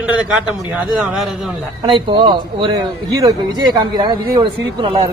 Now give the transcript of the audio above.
காட்ட முடியும். அதுதான், வேற எதுவும் இல்ல. ஆனா இப்போ ஒரு ஹீரோ, இப்ப விஜயை காமிக்கிறாங்க, விஜயோட சிரிப்பு நல்லா.